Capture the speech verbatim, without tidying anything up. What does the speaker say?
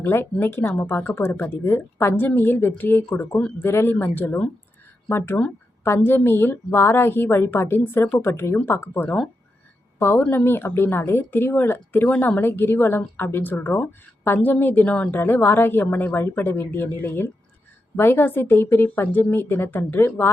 இன்றைக்கி நாம் பார்க்க போகிற பதிவு பஞ்சமியில் வெற்றியை கொடுக்கும் விரலி மஞ்சளும் மற்றும் பஞ்சமியில் வாராகி வழிபாட்டின் சிறப்பு பற்றியும் பார்க்க போகிறோம். பௌர்ணமி அப்படின்னாலே திருவ திருவண்ணாமலை கிரிவலம் அப்படின்னு சொல்கிறோம். பஞ்சமி தினம் என்றாலே வாராகி அம்மனை வழிபட வேண்டிய நிலையில் வைகாசி தேய்பிறை பஞ்சமி தினத்தன்று வா.